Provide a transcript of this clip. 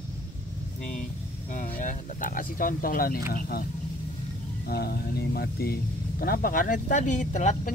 Nih, nah, ya, tak kasih contoh lah nih. Nah, ini mati. Kenapa? Karena itu tadi telat.